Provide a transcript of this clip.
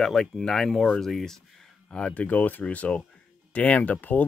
Got like 9 more of these to go through. So damn, to pull